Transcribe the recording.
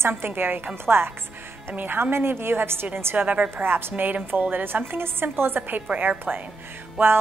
Something very complex. I mean, how many of you have students who have ever perhaps made and folded something as simple as a paper airplane? Well,